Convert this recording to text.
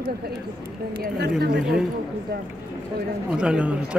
Ödülleri, madalyaları.